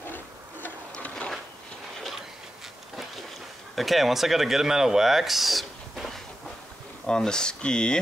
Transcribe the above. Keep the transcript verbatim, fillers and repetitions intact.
Okay, once I got a good amount of wax on the ski,